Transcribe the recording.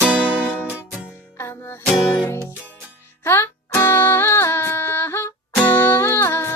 I'm a hurricane. Ha, ah, ah, ah.